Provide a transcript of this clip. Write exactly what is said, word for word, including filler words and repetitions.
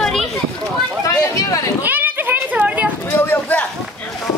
यसले त फेरि छोडिदियो। उयो उयो।